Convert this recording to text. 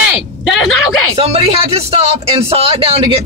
That is not okay. Somebody had to stop and saw it down to get